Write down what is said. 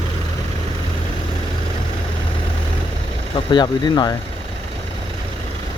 ก็ขยับอีกนิดหน่อย